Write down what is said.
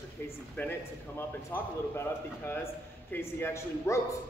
Casey Bennett to come up and talk a little about it because Casey actually wrote